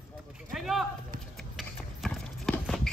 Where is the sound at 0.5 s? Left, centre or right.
Centre.